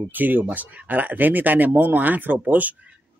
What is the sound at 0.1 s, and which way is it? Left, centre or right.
Speech, right.